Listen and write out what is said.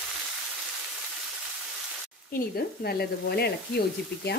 ഇനി ഇത് നല്ലതുപോലെ ഇളക്കി യോജിപ്പിക്കാം.